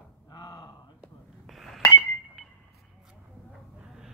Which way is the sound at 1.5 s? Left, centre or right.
Centre.